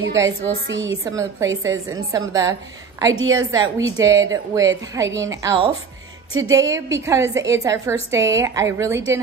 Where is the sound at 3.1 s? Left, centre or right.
Right.